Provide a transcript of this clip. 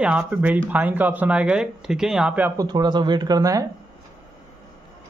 यहाँ पे वेरीफाइंग का ऑप्शन आएगा एक, ठीक है। यहाँ पे आपको थोड़ा सा वेट करना है।